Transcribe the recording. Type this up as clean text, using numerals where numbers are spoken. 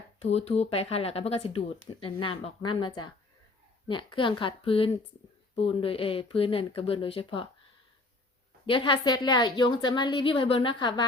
ถูๆไปค่ะแล้วก็มันก็สิดูดน้ำออกน้ำมาจ้ะ เนี่ยเครื่องขัดพื้นปูนโดยพื้นนั่นกระเบื้องโดยเฉพาะ เดี๋ยวถ้าเสร็จแล้วยงจะมารีวิวให้เบิ่งนะคะว่า